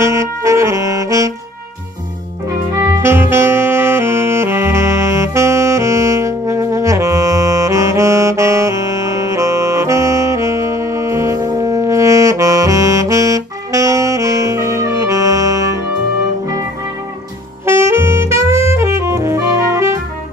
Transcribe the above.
(no speech)